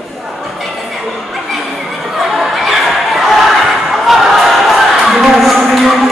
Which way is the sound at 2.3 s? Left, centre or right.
Centre.